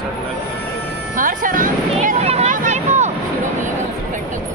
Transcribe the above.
हर्ष आराम से।